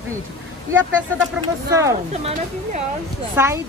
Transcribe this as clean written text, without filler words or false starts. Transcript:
Vídeo. E a peça da promoção? Nossa, maravilhosa. Sai.